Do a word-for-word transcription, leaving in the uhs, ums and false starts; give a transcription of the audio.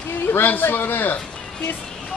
Brent, slow down. He's.